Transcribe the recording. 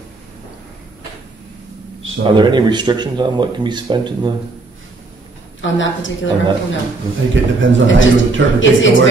So Are there any restrictions on what can be spent in the? On that particular On that? article, no. I think it depends on how you interpret the It's